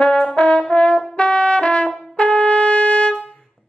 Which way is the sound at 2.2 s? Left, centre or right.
Left.